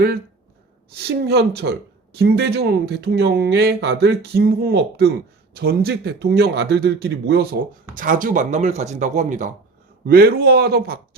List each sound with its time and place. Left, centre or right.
0.9 s a man's voice: right